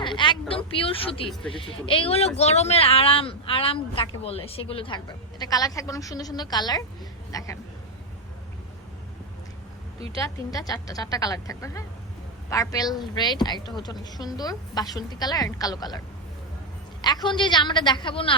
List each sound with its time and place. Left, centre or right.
0.0 s speech: centre
10.5 s speech: centre
17.0 s speech: centre